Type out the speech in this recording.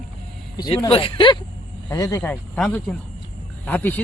पिशवी नाही. ह्याच्यात एक आहे, थांब सचिन, हा पिशवी.